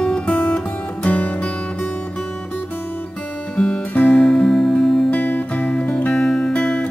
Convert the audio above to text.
(no speech)